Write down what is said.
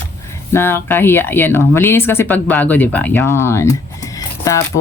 Nakahiya. Yan, oh. Malinis kasi pag bago, di ba? Yan. Tapos,